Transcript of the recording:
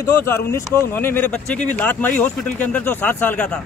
2019 को उन्होंने मेरे बच्चे की भी लात मारी हॉस्पिटल के अंदर, जो 7 साल का था।